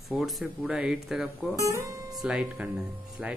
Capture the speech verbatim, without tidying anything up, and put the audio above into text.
Four से पूरा eight तक आपको स्लाइड करना है। स्लाइड।